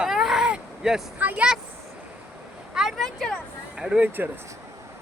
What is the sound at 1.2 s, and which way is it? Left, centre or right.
Speech, right.